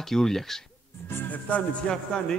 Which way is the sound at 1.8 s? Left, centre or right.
Left.